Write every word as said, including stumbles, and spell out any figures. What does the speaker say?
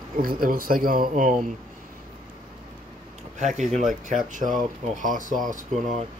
It looks like uh, um packaging like ketchup or hot sauce going on.